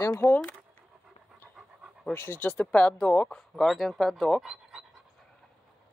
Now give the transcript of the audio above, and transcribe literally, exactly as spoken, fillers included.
Home, where she's just a pet dog, guardian pet dog.